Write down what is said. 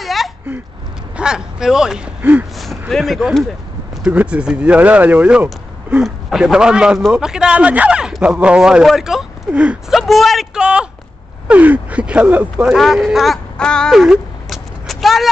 ¿Eh? Ah, me voy. Voy en mi coche. Tu coche, sí, ya la llevo yo. ¿A que te vas andando? ¿Me has quitado las llaves? Las dos, vaya. ¡Soy puerco! ¡Soy puerco! Carlos, estoy. Ah, ah, ah. ¡Carlos!